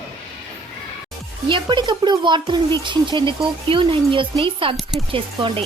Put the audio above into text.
ఎప్పటికప్పుడు వార్తలను వీక్షించేందుకు Q9 news ని సబ్స్క్రైబ్ చేసుకోండి.